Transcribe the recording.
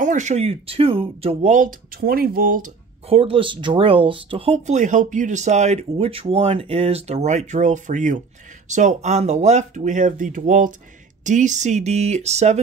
I want to show you two DeWalt 20 volt cordless drills to hopefully help you decide which one is the right drill for you. So on the left, we have the DeWalt DCD